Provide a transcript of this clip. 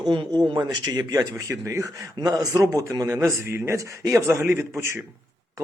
У мене ще є 5 вихідних, з роботи мене не звільнять, і я взагалі відпочину.